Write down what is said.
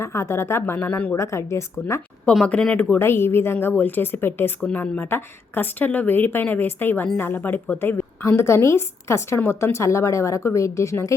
ఆ తర్వాత బనానాను కూడా కట్ చేసుకున్నా. పొమగ్రనేట్ కూడా ఈ విధంగా ఒలిచేసి పెట్టేసుకున్నా అనమాట. కస్టర్డ్లో వేడి పైన వేస్తే ఇవన్నీ నల్లబడిపోతాయి. అందుకని కస్టర్డ్ మొత్తం చల్లబడే వరకు వెయిట్ చేసినాక.